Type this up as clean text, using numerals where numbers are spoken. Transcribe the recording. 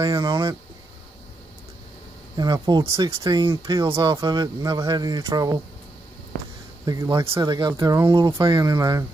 Fan on it, and I pulled 16 peels off of it and never had any trouble. Like I said, they got their own little fan in there.